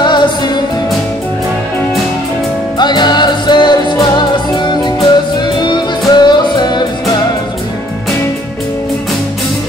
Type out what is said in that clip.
Susie. I gotta satisfy Susie, 'cause Susie so satisfies me.